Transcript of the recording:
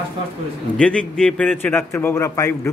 যেদিক দিয়ে পেরেছে ডাক্তারবাবুরা পাইপ।